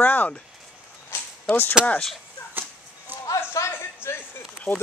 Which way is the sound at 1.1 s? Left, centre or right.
Left.